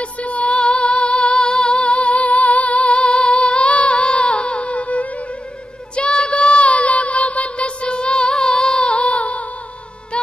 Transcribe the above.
સુઓ. જાગો લોક મત સુઓ.